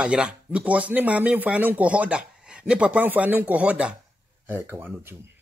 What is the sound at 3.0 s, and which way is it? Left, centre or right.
Speech, right.